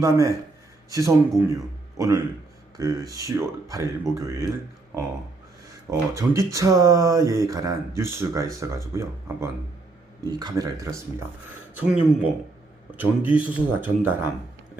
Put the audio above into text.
다음에 시선 공유. 오늘 그 10월 8일 목요일 전기차에 관한 뉴스가 있어가지고요. 한번 이 카메라를 들었습니다. 성윤모 전기수소차 전달함.